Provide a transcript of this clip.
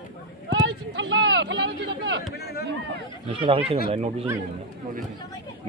नोंसोर दाखालि सोरमोनलाय? नर्थ बिजनिमोन ना?